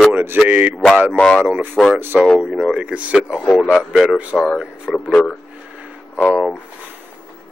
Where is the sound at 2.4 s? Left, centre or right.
Centre.